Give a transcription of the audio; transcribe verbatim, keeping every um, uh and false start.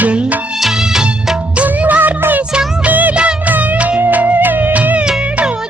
உன் வார்த்தை சங்கீதங்கள்.